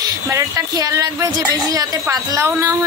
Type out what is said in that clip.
ব্যাটারটা খেয়াল রাখবে যে বেশি যাতে পাতলাও না হয়ে।